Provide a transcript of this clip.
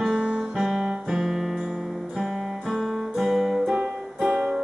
(no speech)